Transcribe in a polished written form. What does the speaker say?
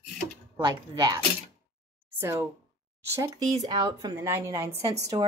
like that. So check these out from the 99-cent store.